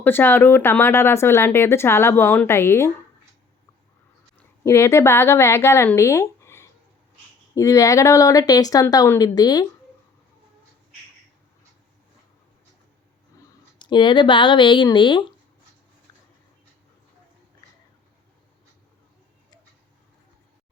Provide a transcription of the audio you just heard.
పప్పుచారు, టమాటా రసం ఇలాంటివి అయితే చాలా బాగుంటాయి. ఇదైతే బాగా వేగాలండి. ఇది వేగడంలోనే టేస్ట్ అంతా ఉండిద్ది. ఇదైతే బాగా వేగింది.